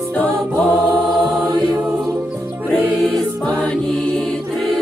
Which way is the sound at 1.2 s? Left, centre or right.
Centre.